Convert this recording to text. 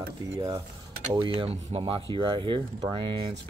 Got the OEM Mimaki right here, brand